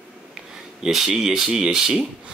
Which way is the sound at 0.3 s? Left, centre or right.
Centre.